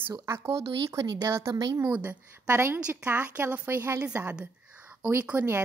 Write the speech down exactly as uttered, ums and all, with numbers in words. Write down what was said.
A cor do ícone dela também muda, para indicar que ela foi realizada. O ícone.